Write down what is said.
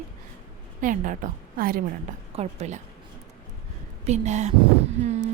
വേണ്ട കേട്ടോ, ആരും ഇടണ്ട, കുഴപ്പമില്ല. പിന്നെ.